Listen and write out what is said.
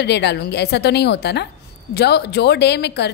Day डालूंगी, ऐसा तो नहीं होता ना। जो जो डे मैं कर।